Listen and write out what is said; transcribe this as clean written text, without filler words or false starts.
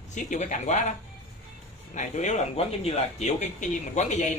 Siết vô cái cành quá đó. Này chủ yếu là mình quấn giống như là chịu cái mình quấn cái dây.